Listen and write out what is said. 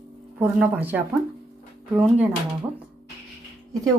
पूर्ण भाजी आपण पिळून घेणार आहोत. इथे.